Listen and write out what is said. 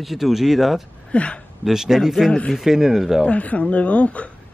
Toe, zie je dat? Ja. Dus nee, die vinden het wel. Daar gaan we ook.